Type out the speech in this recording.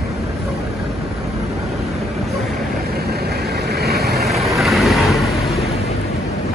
(no speech)